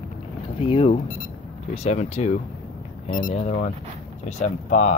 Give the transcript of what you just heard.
W 372, and the other one 375.